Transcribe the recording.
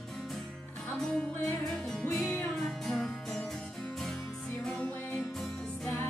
I'm aware that we aren't perfect. Zero way is that.